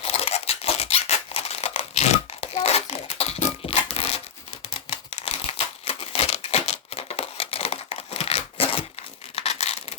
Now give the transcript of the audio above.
껴주세요.